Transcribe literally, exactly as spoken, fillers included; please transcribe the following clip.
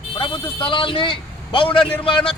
ప్రభుత్వ స్థలాల్ని భవన నిర్మాణ.